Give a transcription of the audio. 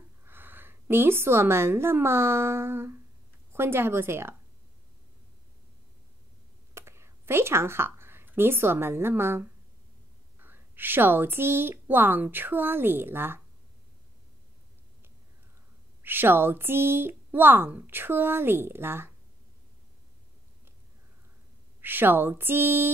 你锁门了吗？혼자 해보세요。非常好，你锁门了吗？手机忘车里了。手机忘车里了。手机。